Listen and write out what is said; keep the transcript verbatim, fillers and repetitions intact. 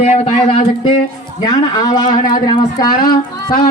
దేవతాయ శక్తి జ్ఞాన ఆవాహనాది నమస్కారం.